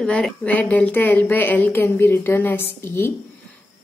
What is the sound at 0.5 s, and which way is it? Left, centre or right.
A woman's voice, left.